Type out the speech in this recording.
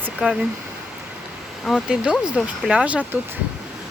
Цікаві. А от іду вздовж пляжа, тут.